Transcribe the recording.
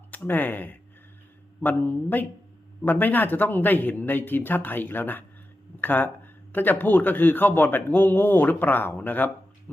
แม่ มันไม่น่าจะต้องได้เห็นในทีมชาติไทยอีกแล้วนะครับถ้าจะพูดก็คือเข้าบอลแบบโง่ๆหรือเปล่านะครับ